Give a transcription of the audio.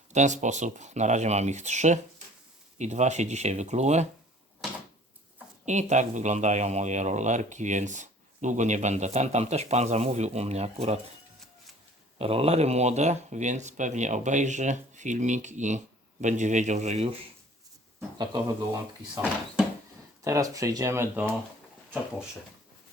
W ten sposób na razie mam ich 3 i dwa się dzisiaj wykluły. I tak wyglądają moje rollerki, więc długo nie będę ten. Tam też pan zamówił u mnie akurat rollery młode, więc pewnie obejrzy filmik i będzie wiedział, że już takowe gołąbki są. Teraz przejdziemy do czaposzy.